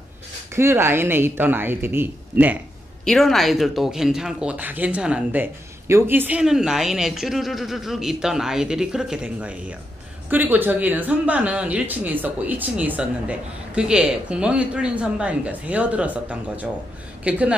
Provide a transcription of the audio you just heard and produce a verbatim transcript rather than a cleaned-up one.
그 라인에 있던 아이들이, 네, 이런 아이들도 괜찮고 다 괜찮은데 여기 새는 라인에 쭈르르르르 있던 아이들이 그렇게 된 거예요. 그리고 저기는 선반은 일 층에 있었고 이 층에 있었는데 그게 구멍이 뚫린 선반이니까 새어들었었던 거죠. 그날.